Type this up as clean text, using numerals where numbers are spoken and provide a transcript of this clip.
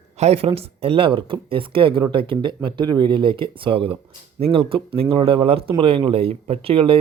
Hi friends, എല്ലാവർക്കും SK അഗ്രോടെക്കിന്റെ മറ്റൊരു വീഡിയോയിലേക്ക് സ്വാഗതം. നിങ്ങൾക്കും നിങ്ങളുടെ വളർത്തുമൃഗങ്ങളുടെയും പക്ഷികളുടെയും